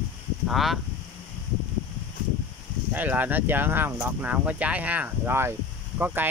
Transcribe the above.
Đó, trái lên hết trơn không, đọt nào không có trái ha. Rồi có cây.